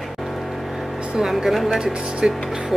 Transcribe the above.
So I'm gonna let it sit for